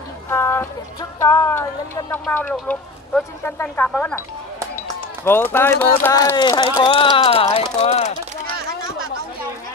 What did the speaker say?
Tiếp sức cho nhân dân đồng bào lũ lụt. Tôi xin chân thành cảm ơn ạ. Vỗ tay, vỗ tay, hay quá, hay quá.